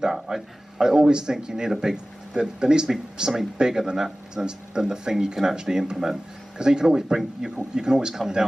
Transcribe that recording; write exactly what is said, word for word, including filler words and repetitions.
That. I, I always think you need a big, there, there needs to be something bigger than that, than, than the thing you can actually implement. Because then you can always bring, you can, you can always come down.